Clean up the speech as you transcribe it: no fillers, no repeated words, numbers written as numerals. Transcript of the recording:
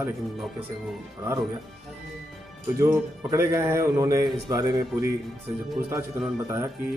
लेकिन मौके से वो फरार हो गया। तो जो पकड़े गए हैं उन्होंने इस बारे में पूरी से जब पूछताछ की तो उन्होंने बताया कि।